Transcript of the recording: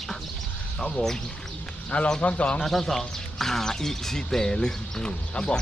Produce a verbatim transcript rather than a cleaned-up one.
ครับผม อ่ะลองท่อนสอง อ่ะท่อนสอง อาอิชิเตลึ เขาบอก